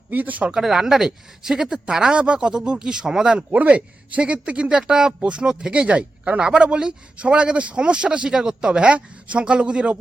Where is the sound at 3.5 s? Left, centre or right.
Right.